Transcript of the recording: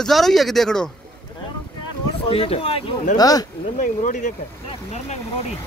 नजारो ही है कि देखनो। हाँ? मरोड़ी देखे।